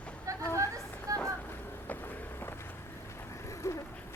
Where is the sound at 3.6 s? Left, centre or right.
Left.